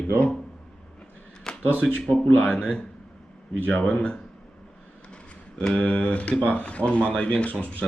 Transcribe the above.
Dosyć popularny, widziałem. Chyba on ma największą sprzedaż.